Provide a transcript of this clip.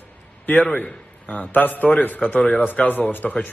Первый, та сторис, в которой я рассказывал, что хочу.